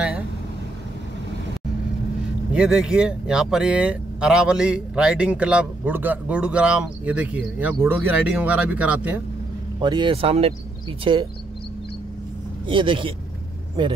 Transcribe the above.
हैं। ये देखिए यहाँ पर ये अरावली राइडिंग क्लब गुरुग्राम, ये देखिए यहाँ घोड़ों की राइडिंग वगैरह भी कराते हैं। और ये सामने पीछे ये देखिए मेरे।